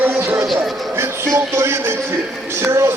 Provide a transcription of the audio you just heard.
Ужгорода, від Сум до Вінниці, всі разом.